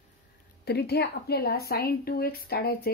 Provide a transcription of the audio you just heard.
तर इथे आपल्याला sine 2x काढायचे.